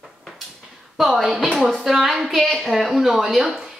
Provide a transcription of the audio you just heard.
Poi vi mostro anche un olio.